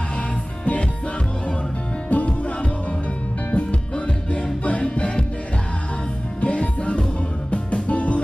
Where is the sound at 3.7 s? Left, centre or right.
Left.